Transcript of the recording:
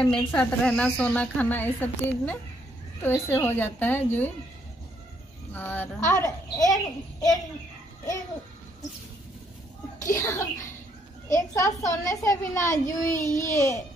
एक साथ रहना, सोना, खाना, ये सब चीज़ में तो ऐसे हो जाता है जुई। और एक क्या एक साथ सोने से भी ना जुई ये।